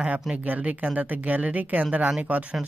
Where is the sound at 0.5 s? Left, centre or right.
Right.